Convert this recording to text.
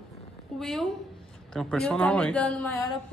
Will. Tem um personal Will tá me aí. Dando maior apoio.